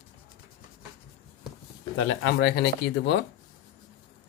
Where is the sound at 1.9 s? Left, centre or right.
Left.